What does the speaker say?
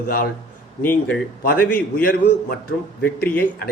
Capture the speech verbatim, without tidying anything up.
நீங்கள் பதவி உயர்வு மற்றும் வெற்றியை அடை.